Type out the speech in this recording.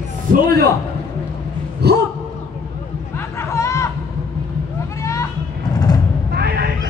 それでは、はっ。